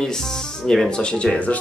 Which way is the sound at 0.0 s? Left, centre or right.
Centre.